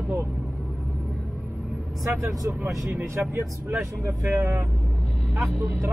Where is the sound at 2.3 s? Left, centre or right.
Right.